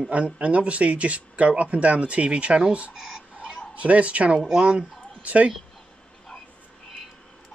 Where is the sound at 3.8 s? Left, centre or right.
Right.